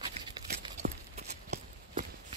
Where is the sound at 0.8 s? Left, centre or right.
Right.